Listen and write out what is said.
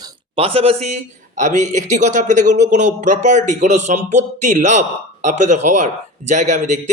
পাশাপাশি আমি একটি কথা আপনাদের বলবো, কোনো প্রপার্টি, কোনো সম্পত্তি লাভ আপনাদের হওয়ার জায়গা আমি দেখতে।